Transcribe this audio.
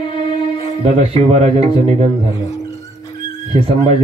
दादा शिवराजांचं निधन झालं. हे संभाजी.